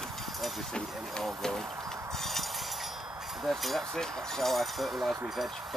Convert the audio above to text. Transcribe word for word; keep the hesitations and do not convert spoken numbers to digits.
Everything, getting it all going. So basically that's it. That's how I fertilise my veg.